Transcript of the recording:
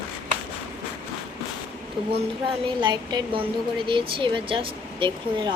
তো বন্ধুরা, আমি লাইট টাইট বন্ধ করে দিয়েছি। এবার জাস্ট দেখুন এর।